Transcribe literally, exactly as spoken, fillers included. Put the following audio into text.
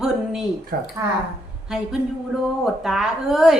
พิ่นนี่ ครับ ค่ะ ให้เพิ่นอยู่โลดตาเอ้ย